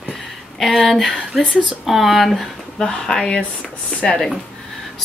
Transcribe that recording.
And this is on the highest setting.